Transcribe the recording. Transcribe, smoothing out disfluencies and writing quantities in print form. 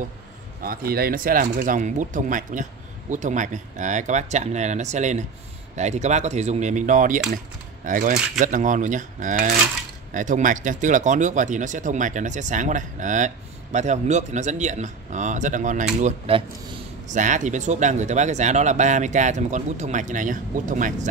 Đó, thì đây nó sẽ là một cái dòng bút thông mạch nhá. Bút thông mạch này. Đấy, các bác chạm này là nó sẽ lên này. Đấy thì các bác có thể dùng để mình đo điện này. Đấy, coi rất là ngon luôn nhá. Đấy. Đấy, thông mạch nhá, tức là có nước vào thì nó sẽ thông mạch và nó sẽ sáng qua này. Đấy. Và theo nước thì nó dẫn điện mà. Đó, rất là ngon lành luôn. Đây. Giá thì bên shop đang gửi tới bác cái giá đó là 30k cho một con bút thông mạch như này nhá. Bút thông mạch.